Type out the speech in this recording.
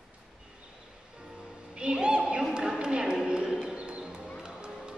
Peter, you've got to marry me.